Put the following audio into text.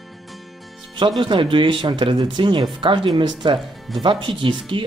Z przodu znajduje się tradycyjnie w każdej myszce dwa przyciski.